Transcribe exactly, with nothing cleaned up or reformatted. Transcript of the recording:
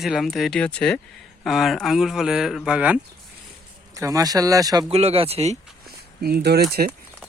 ছিলাম। তো এটি হচ্ছে আমার আঙুর ফলের বাগান। তো মাশাল্লাহ সবগুলো গাছেই ধরেছে।